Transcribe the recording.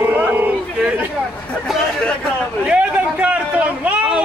Jeden karton, mało!